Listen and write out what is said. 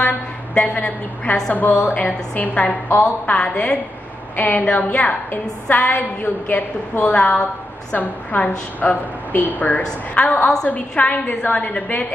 Definitely pressable and at the same time all padded. And yeah, inside you'll get to pull out some crunch of papers. I will also be trying this on in a bit.